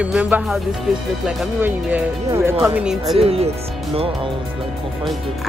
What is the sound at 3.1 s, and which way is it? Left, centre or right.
Speech, right.